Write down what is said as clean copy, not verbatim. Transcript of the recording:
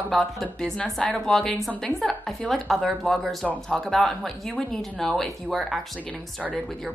About the business side of blogging, some things that I feel like other bloggers don't talk about and what you would need to know if you are actually getting started with your